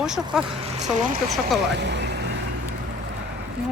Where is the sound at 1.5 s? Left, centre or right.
Right.